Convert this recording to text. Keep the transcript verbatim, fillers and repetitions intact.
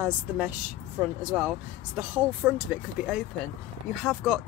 Has the mesh front as well, so the whole front of it could be open. You have got